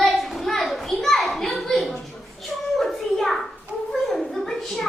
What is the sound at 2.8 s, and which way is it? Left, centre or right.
Hands, centre.